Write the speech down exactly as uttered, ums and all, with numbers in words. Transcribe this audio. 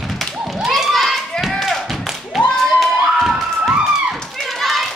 Respect! Yeah!